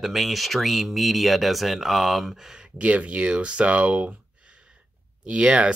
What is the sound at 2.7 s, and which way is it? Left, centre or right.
Speech, right.